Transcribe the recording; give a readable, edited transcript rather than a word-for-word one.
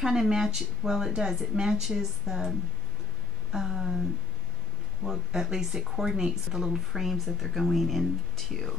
Kind of match, well, it does, it matches the, well, at least it coordinates the little frames that they're going into.